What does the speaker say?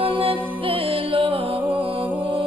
Θέλω.